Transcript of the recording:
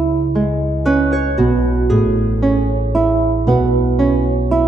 (no speech)